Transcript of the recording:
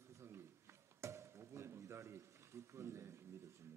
수석님, 5번 이다리, 6번 네.